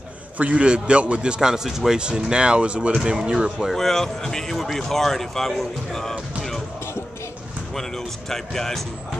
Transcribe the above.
For you to have dealt with this kind of situation now as it would have been when you were a player? Well, I mean, it would be hard if I were, one of those type guys who